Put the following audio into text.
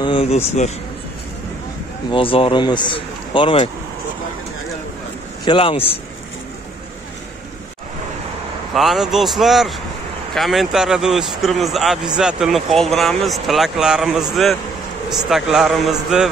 Do'stlar, bozorimiz. Bormang. Kelamiz. Qani do'stlar, kommentariyada o'z fikrimizni обязательно qoldiramiz, tilaklarimizni, istaklarimizni.